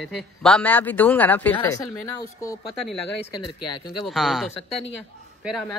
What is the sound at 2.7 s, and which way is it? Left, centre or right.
Speech, centre.